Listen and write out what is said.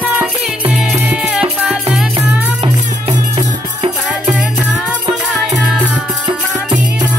जी ने पलना पलना बुलाया।